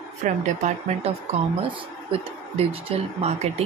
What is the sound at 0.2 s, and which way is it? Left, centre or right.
Speech, right.